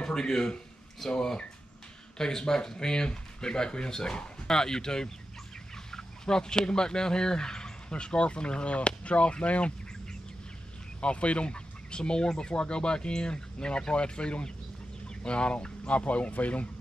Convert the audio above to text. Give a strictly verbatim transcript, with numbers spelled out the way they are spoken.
Pretty good. So uh, take us back to the pen. Be back with you in a second. All right, YouTube. Brought the chicken back down here. They're scarfing their uh, trough down. I'll feed them some more before I go back in, and then I'll probably have to feed them. Well, I don't. I probably won't feed them.